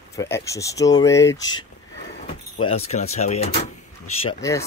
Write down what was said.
For extra storage. What else can I tell you? Shut this.